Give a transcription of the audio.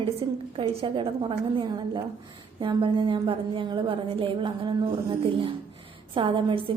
Medicine കഴിച്ചാൽ കിടന്ന് ഉറങ്ങുന്നതാണല്ലോ. ഞങ്ങൾ പറഞ്ഞില്ല, ഇവൾ അങ്ങനെയൊന്നും ഉറങ്ങത്തില്ല, സാധാ മെഡിസിൻ.